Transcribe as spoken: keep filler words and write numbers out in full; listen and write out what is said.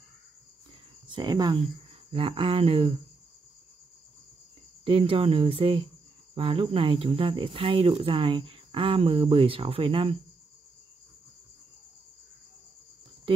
Sẽ bằng là a en trên cho en xê. Và lúc này chúng ta sẽ thay độ dài a em bởi sáu phẩy năm.